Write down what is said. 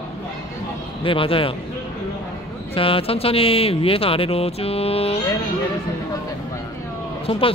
네, 맞아요. 자, 천천히 위에서 아래로 쭉.